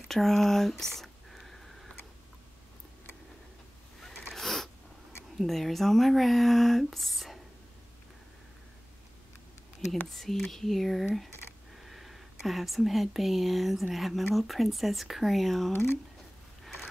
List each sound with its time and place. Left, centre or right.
0.1 s a sound: centre
4.0 s wheeze: centre
5.4 s speech: centre
10.0 s speech: centre
15.7 s speech: left